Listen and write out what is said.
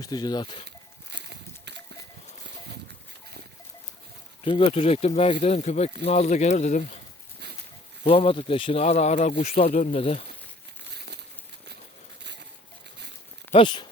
Diyeceğiz artık. Dün götürecektim. Belki dedim köpek Nazlı gelir dedim. Bulamadık leşini. Ara ara kuşlar dönmedi. Hös.